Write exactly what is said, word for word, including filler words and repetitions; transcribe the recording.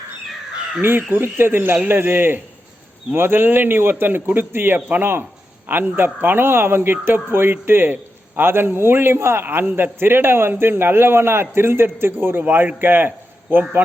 நீ கொடுத்தது நல்லது. முதல்ல நீ ஒருத்தன் கொடுத்திய பணம், அந்த பணம் அவங்கிட்ட போயிட்டு அதன் மூலியமா அந்த திருடன் வந்து நல்லவனாக திருந்தறதுக்கு ஒரு வாழ்க்கை உன் பணம்.